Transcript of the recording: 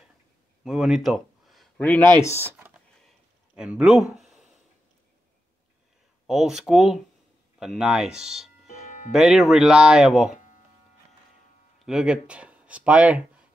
Muy bonito. Really nice. And blue. Old school, but nice. Very reliable. Look at Spire.